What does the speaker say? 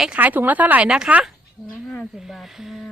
ขายถุงละเท่าไหร่นะคะ ถุงละ50 บาทค่ะ